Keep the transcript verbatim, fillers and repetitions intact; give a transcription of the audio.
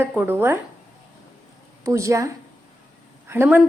ಕೊಡುವ ಪೂಜಾ ಹನುಮಂತ.